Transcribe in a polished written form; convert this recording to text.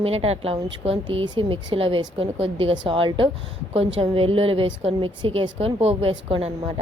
Minute అట్లా ఉంచుకొని తీసి మిక్సీలో వేసుకొని కొద్దిగా సాల్ట్, కొంచెం వెల్లుల్లి వేసుకొని మిక్సీకి వేసుకొని పోపు వేసుకోండి అనమాట.